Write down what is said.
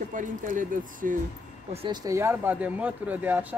Părintele de-ți cosește iarba de mătură, de așa.